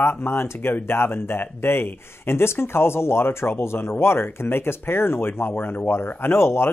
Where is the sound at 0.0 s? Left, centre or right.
Left.